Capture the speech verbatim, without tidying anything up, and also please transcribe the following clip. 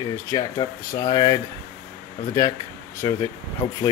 Is jacked up the side of the deck so that hopefully.